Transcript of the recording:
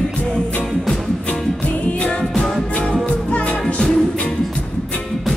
Me, I've got no parachute.